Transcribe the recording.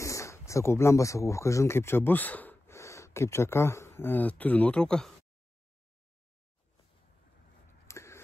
Sakau, blemba, sakau, kažin kaip čia bus, kaip čia ką, turiu nuotrauką.